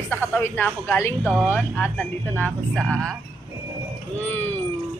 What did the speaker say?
Nakatawid na ako galing doon at nandito na ako sa